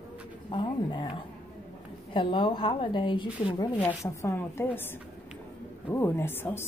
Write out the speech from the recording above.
Oh, now. Hello, holidays. You can really have some fun with this. Ooh, and it's so